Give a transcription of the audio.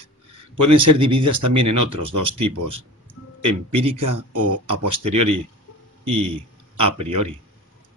Pueden ser divididas también en otros dos tipos: empírica o a posteriori y a priori.